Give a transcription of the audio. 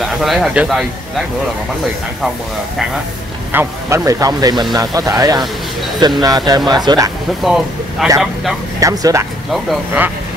Anh phải lấy thêm trong đây, lát nữa là còn bánh mì ăn không căng á. Không, bánh mì không thì mình có thể xin thêm sữa đặc. Nước tương. Chấm sữa đặc. Đúng được. Đó.